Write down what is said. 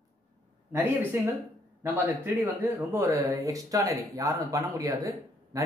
நிறைய விஷயங்கள் நம்ம அந்த 3D வந்து ரொம்ப ஒரு எக்ஸ்ட்ரானரி, யாரும் பண்ண முடியாது.